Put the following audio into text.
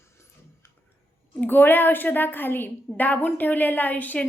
गोळ्या औषधाखाली दाबून ठेवलेलं आयुष्य.